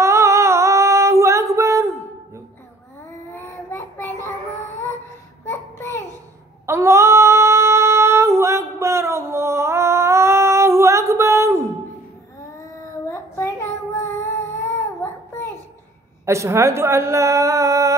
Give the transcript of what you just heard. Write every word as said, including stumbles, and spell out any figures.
Allahu Akbar. Allahu Akbar, Allahu Akbar. Allahu Akbar, Allahu Akbar. Allahu Akbar, Allahu Akbar. Asyhadu an la